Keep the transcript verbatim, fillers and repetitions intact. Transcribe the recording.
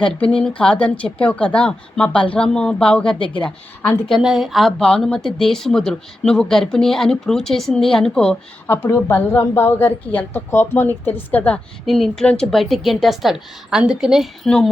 గర్భిణిని కాదని చెప్పావు కదా మా బలరామ బావగారి దగ్గర, అందుకనే ఆ భానుమతి దేశముదురు నువ్వు గర్భిణి అని ప్రూవ్ చేసింది అనుకో, అప్పుడు బలరాం బావగారికి ఎంత కోపమో నీకు తెలుసు కదా, నిన్ను ఇంట్లోంచి బయటికి గెంటేస్తాడు. అందుకనే నువ్వు.